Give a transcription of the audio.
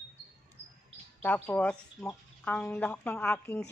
Tapos, ang lahok ng aking